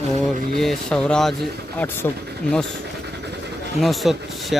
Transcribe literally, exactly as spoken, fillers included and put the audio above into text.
और ये स्वराज आठ सौ नौ नौ सौ।